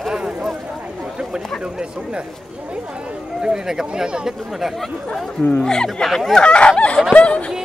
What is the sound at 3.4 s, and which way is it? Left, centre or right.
Speech, centre.